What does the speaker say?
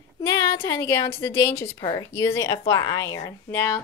Now, time to get on to the dangerous part, using a flat iron. Now,